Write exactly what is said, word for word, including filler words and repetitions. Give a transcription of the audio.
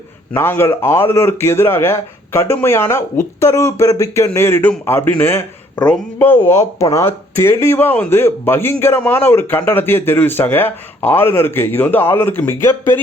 நாங்கள் ஆளுநருக்கு எதிராக கடுமையான உத்தரவு பிறப்பிக்க நேரிடும் அப்படின்னு ரொம்ப ஓப்பனாக தெளிவாக வந்து பகிங்கரமான ஒரு கண்டனத்தையே தெரிவிச்சிட்டாங்க ஆளுநருக்கு. இது வந்து ஆளுநருக்கு மிகப்பெரிய.